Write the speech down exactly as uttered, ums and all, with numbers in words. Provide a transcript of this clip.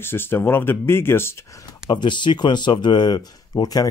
System, one of the biggest of the sequence of the volcanic.